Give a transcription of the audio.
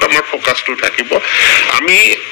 আমাৰ ফ'কাছটো থাকিব। আমি।